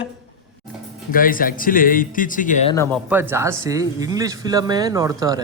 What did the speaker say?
Guys, actually ಇತ್ತೀಚೆಗೆ ನಮ್ಮಪ್ಪ ಜಾಸ್ತಿ ಇಂಗ್ಲಿಷ್ ಫಿಲಮೇ ನೋಡ್ತಾವ್ರೆ.